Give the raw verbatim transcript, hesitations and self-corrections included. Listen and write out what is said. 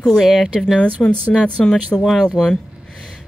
Equally active now. This one's not so much the wild one.